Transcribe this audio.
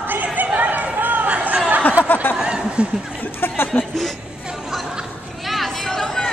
Yeah.